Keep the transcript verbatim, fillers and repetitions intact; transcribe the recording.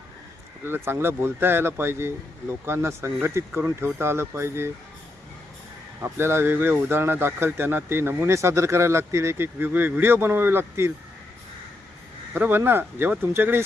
आपल्याला चांगलं बोलता यायला पाहिजे, लोकांना संघटित करून ठेवता आलं पाहिजे. आपल्याला वेगवेगळे उदाहरणं दाखल त्यांना ते नमुने सादर करायला लागतील, एक एक वेगवेगळे व्हिडिओ बनवावे लागतील, बरोबर ना? जेव्हा तुमच्याकडे.